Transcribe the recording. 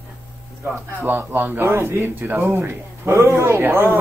It's gone. It's long, long gone in 2003. Boom. Yeah.